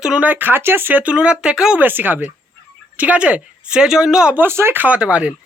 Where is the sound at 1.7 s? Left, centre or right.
Right; by 4.3 s centre.